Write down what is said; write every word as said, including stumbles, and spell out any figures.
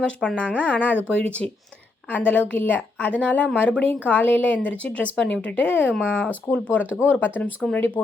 Wash பண்ணாங்க, ஆனால் அது போயிடுச்சு, அந்தளவுக்கு இல்லை. அதனால மறுபடியும் காலையில் எழுந்திரிச்சி ட்ரெஸ் பண்ணி விட்டுட்டு மா ஸ்கூல் போகிறதுக்கும் ஒரு பத்து நிமிஷத்துக்கு முன்னாடி.